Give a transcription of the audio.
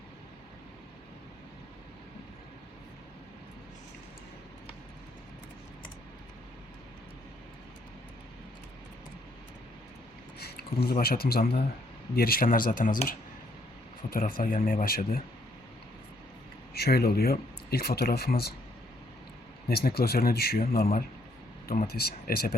Kodumuzu başlattığımız anda diğer işlemler zaten hazır. Fotoğraflar gelmeye başladı. Şöyle oluyor. İlk fotoğrafımız nesne klasörüne düşüyor. Normal. Domates ESP.